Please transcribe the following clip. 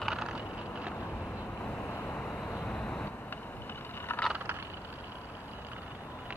(no speech)